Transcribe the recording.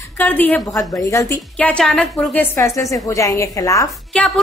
कर दी है बहुत बड़ी गलती। क्या अचानक पुरु के इस फैसले से हो जाएंगे खिलाफ? क्या पुरु